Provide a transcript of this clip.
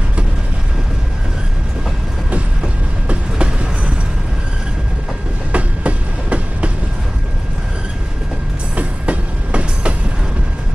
(no speech)